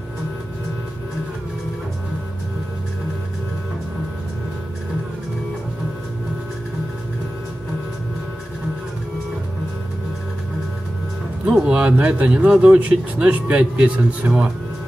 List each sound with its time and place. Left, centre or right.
11.6 s speech: centre